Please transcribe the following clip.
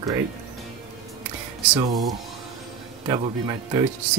Great. So that will be my third.